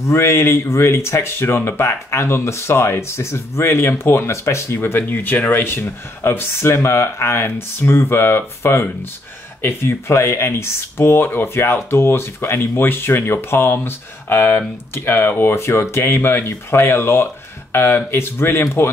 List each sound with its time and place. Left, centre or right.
0.0 s speech: left
15.5 s speech: left